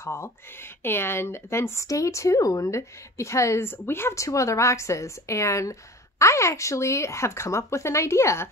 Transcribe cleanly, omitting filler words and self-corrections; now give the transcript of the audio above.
Haul. And then stay tuned because we have two other boxes and I actually have come up with an idea.